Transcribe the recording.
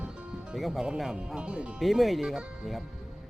นี่กับข้าวกับน้ำ ฝีมือดีครับนี่ครับ